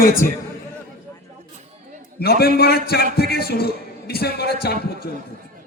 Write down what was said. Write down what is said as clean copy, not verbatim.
হয়েছে নভেম্বরের 4 থেকে শুরু, ডিসেম্বরের 4 পর্যন্ত।